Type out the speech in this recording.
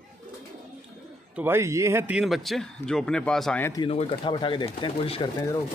तो भाई ये हैं तीन बच्चे जो अपने पास आए हैं, तीनों को इकट्ठा बैठा के देखते हैं, कोशिश करते हैं ज़रा।